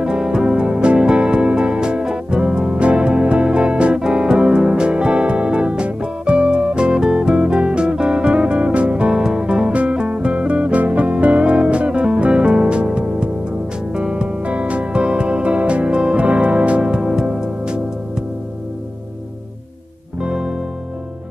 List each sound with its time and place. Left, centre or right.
0.0 s music: right
9.1 s music: centre
14.4 s music: right
16.8 s music: centre
20.2 s music: right